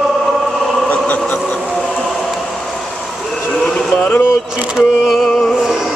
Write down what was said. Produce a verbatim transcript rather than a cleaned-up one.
Sono mare logico.